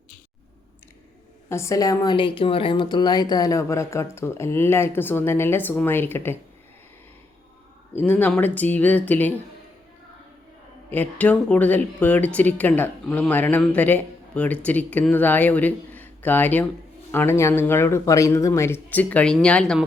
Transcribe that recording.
അസ്സലാമു അലൈക്കും വറഹ്മത്തുള്ളാഹി തആല വബറകാതുഹു. എല്ലാവർക്കും സുഖം തന്നെയല്ലേ? സുഖമായിരിക്കട്ടെ. ഇന്ന് നമ്മുടെ ജീവിതത്തിൽ ഏറ്റവും കൂടുതൽ പേടിച്ചിരിക്കേണ്ട, നമ്മൾ മരണം വരെ പേടിച്ചിരിക്കുന്നതായ ഒരു കാര്യം ആണ് ഞാൻ നിങ്ങളോട് പറയുന്നത്. മരിച്ചു കഴിഞ്ഞാൽ നമുക്ക്.